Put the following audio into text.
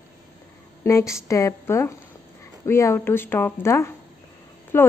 Next step, we have to stop the flow.